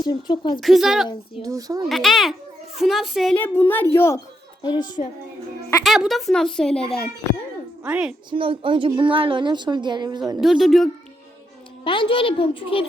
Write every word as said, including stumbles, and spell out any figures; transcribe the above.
Çok fazla Kızlar- benziyor. Dursana bir. Ee, FNAF S L bunlar yok. Hele şu. Ee, bu da FNAF S L'den. Aynen. Şimdi önce bunlarla oynayalım, sonra diğerlerimizi oynarız. Dur dur yok. Bence öyle yapalım çünkü hepsi